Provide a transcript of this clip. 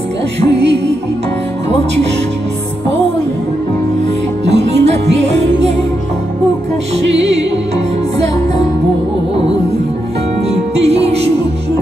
Скажи, хочешь, спой, или на дверь мне укажи, за тобой не вижу.